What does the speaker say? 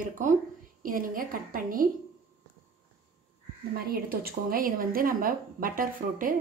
இருக்கும். இதை நீங்கள் கட் பண்ணி இந்த மாதிரி எடுத்து வச்சுக்கோங்க. இது வந்து நம்ம பட்டர் ஃப்ரூட்டு.